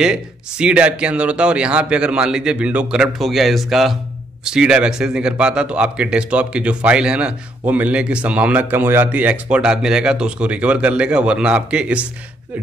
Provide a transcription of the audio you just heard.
ये C drive के अंदर होता है। और यहाँ पे अगर मान लीजिए विंडो करप्ट हो गया, इसका C drive access नहीं कर पाता, तो आपके डेस्कटॉप की जो फाइल है ना वो मिलने की संभावना कम हो जाती है। एक्सपर्ट आदमी रहेगा तो उसको रिकवर कर लेगा, वरना आपके इस